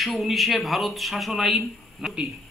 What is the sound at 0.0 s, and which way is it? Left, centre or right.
A man's voice, centre.